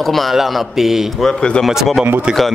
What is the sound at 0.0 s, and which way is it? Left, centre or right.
A man's voice, centre.